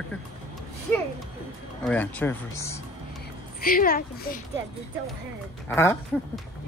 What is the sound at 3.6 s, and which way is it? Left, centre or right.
Speech, left.